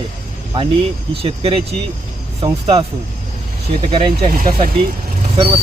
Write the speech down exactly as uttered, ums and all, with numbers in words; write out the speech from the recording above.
आणि ही शेतकऱ्याची संस्था असून शेतकऱ्यांच्या हितासाठी सर्व.